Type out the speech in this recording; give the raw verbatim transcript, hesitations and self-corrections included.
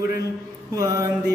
வாந்தி.